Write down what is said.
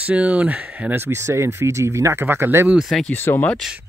Soon, and as we say in Fiji, vinaka vakalevu, thank you so much.